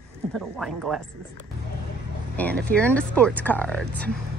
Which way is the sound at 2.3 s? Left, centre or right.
Centre.